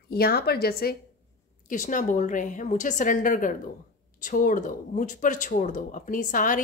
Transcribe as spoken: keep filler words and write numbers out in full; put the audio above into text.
यहाँ पर जैसे कृष्णा बोल रहे हैं, मुझे सरेंडर कर दो, छोड़ दो, मुझ पर छोड़ दो अपनी सारी।